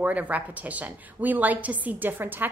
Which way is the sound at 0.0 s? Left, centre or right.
Right.